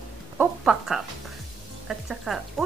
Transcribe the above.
Oppa Cup. At saka